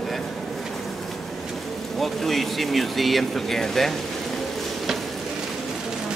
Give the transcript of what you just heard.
Walk to you see museum together.